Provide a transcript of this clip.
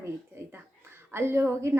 ಐತೆ, ಆಯಿತಾ? ಅಲ್ಲಿ ಹೋಗಿ.